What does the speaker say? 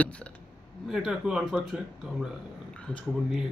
Sir. এটা খুব unfortunate, তো আমরা খোঁজখবর নিয়ে।